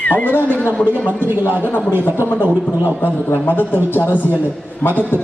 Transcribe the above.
அவங்க தான் இன்னைக்கு நம்முடைய மந்திரிகளாக, நம்முடைய சட்டமன்ற உறுப்பினர்களாக உட்கார்ந்துருக்கிறாங்க. மதத்தை வச்சு அரசியல், மதத்தை.